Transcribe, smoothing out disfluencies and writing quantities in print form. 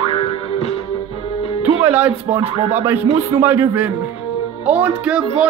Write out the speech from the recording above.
Tut mir leid, SpongeBob, aber ich muss nun mal gewinnen. Und gewonnen.